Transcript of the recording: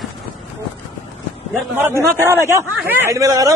यार तुम्हारा दिमाग खराब है क्या? साइड में लगा रहा।